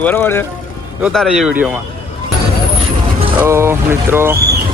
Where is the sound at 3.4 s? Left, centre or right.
Centre.